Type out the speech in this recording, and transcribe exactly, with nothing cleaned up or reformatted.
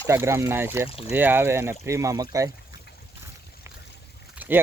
ઇન્સ્ટાગ્રામના છે, જે આવે એને ફ્રીમાં મકાઈ. એક.